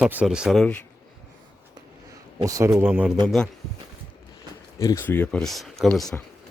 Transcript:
Sapsarı sararır. O sarı olanlardan da erik suyu yaparız kalırsa.